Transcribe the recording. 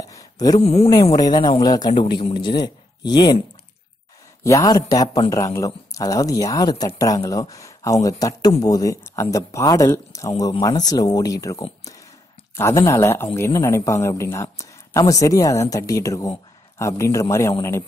வெறும் 3 முறை தான் அவங்களால கண்டுபிடிக்க முடிஞ்சது. ஏன்? யார் டேப் பண்ணுறாங்களோ, அதாவது யார் தட்டுறாங்களோ, அவங்க தட்டும்போது அந்த பாடல் அவங்க மனசில் ஓடிக்கிட்டு இருக்கும். அதனால் அவங்க என்ன நினைப்பாங்க அப்படின்னா, நம்ம சரியாக தான் தட்டிக்கிட்டு இருக்கோம் அப்படின்ற மாதிரி அவங்க நினைப்பாங்க.